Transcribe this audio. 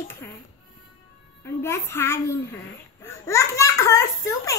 Her. I'm just having her. Look at her super.